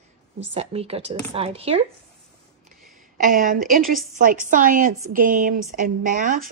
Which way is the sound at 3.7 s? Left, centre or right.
Right.